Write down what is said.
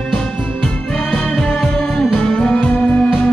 (no speech)